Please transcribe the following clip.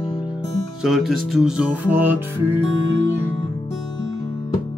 Solltest du sofort fühlen.